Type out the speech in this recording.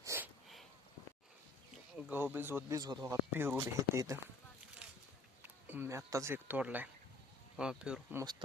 गहू भिजवत भिजवत हो का पेरू बी येते इथं. मी आत्ताच एक तोडलाय. हा पेरू मस्त.